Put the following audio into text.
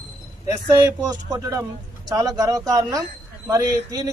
SI post కొట్టడం చాలా గర్వకారణం. మరి దీనికి.